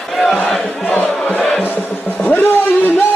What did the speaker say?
Герої.